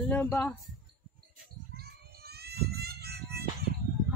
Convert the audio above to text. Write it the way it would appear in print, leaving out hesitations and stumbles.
Ba?